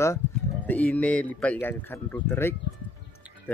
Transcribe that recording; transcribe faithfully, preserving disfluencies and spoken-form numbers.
Te ini lipat ka khan ru terik.